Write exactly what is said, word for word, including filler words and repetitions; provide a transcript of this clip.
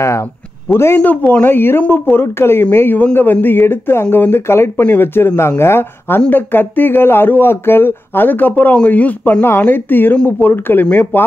புதைந்து போன இரும்பு பொருட்களையுமே இவங்க வந்து எடுத்து அங்கே வந்து கலெக்ட் பண்ணி வச்சிருந்தாங்க. அந்த கத்திகள், அருவாக்கள், அதுக்கப்புறம் அவங்க யூஸ் பண்ண அனைத்து இரும்பு பொருட்களுமே.